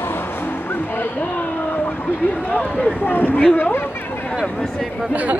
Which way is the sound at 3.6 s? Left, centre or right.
Left.